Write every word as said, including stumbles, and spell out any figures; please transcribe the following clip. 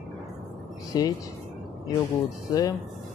Сеть, йогурт.